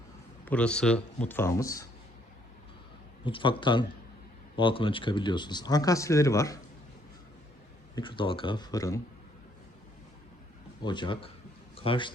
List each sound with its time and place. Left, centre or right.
0.4 s speech: centre
3.2 s speech: centre
7.9 s speech: centre
10.8 s a man's voice: centre